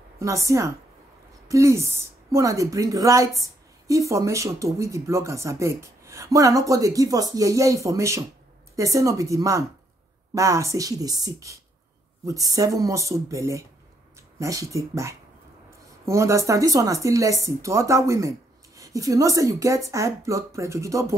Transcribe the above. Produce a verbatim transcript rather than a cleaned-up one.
Una see am? Please, una dey bring right information to we the bloggers, abeg. Una no come dey give us yeye information. They say no be the man. But I say she dey sick with seven months old belle. Now she take by. You understand? This one is still lesson to other women. If you know say you get high blood pressure, you don't born.